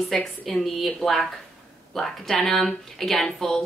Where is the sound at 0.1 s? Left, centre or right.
Centre.